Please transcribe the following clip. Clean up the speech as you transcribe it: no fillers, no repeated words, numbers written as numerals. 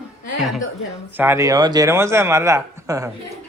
Sorry, ఏమో జ్వరం వస్తుంది మళ్ళా.